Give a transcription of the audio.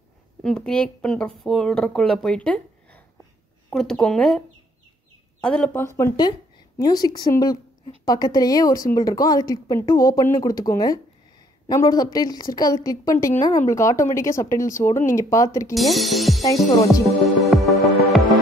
நம்ம க்ரியேட் பண்ணுற ஃபோல்டருக்குள்ளே போயிட்டு கொடுத்துக்கோங்க. அதில் பாஸ் பண்ணிட்டு மியூசிக் சிம்பிள் பக்கத்துலேயே ஒரு சிம்பிள் இருக்கும், அதை கிளிக் பண்ணிட்டு ஓப்பன்னு கொடுத்துக்கோங்க. நம்மளோட சப்டைட்டில்ஸ் இருக்குது, அதை கிளிக் பண்ணிட்டீங்கன்னா நம்மளுக்கு ஆட்டோமேட்டிக்காக சப்டைட்டில்ஸ் ஓடும். நீங்கள் பார்த்துருக்கீங்க. Thanks for வாட்சிங்.